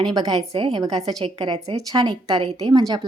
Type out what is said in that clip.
आणि बघायचं आहे. हे बघा, असं चेक करायचं आहे, छान एकतार येते म्हणजे आपलं.